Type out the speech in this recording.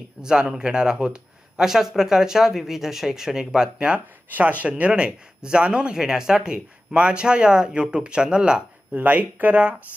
जाणून घेणार आहोत. अशाच प्रकारच्या विविध शैक्षणिक बातम्या, शासन निर्णय जाणून घेण्यासाठी माझ्या या यूट्यूब चॅनलला लाईक करा.